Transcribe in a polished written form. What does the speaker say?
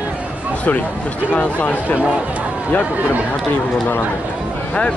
1人として換算しても約これも100人ほど並んでます。早く。